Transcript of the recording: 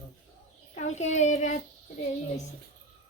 কালকে রাত্রে হয়েছে।